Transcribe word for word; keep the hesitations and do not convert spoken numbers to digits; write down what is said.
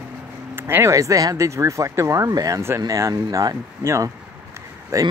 Anyways, they had these reflective armbands, and, and uh, you know, they